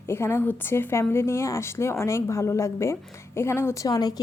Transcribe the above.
এখানে হচ্ছে ফ্যামিলি নিয়ে আসলে অনেক ভালো লাগবে। এখানে হচ্ছে অনেকে।